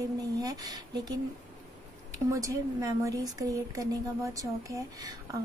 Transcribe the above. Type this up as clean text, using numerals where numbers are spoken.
नहीं है, लेकिन मुझे मेमोरीज़ क्रिएट करने का बहुत शौक़ है।